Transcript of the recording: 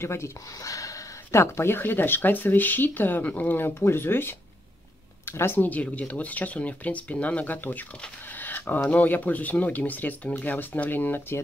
Переводить. Так, поехали дальше. Кальциевый щит пользуюсь раз в неделю где-то. Вот сейчас он у меня, в принципе, на ноготочках. Но я пользуюсь многими средствами для восстановления ногтей.